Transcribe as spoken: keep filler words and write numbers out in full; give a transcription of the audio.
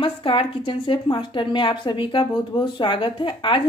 नमस्कार, kitchen chef master में आप सभी का बहुत बहुत स्वागत है। आज।